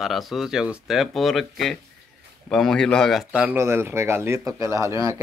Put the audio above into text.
Cara sucia usted, porque vamos a irlos a gastar lo del regalito que le salió en aquel.